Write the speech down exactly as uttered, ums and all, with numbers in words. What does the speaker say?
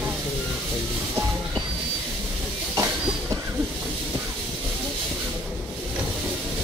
(no speech)